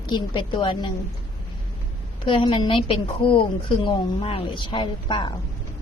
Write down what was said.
กินไปตัวหนึ่ง เพื่อให้มันไม่เป็นคู่คืองงมากเลยใช่หรือเปล่า